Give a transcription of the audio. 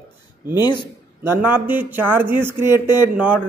Means none of the charge is created nor.